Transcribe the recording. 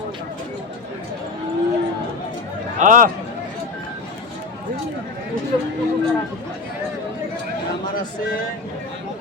আমার আছে।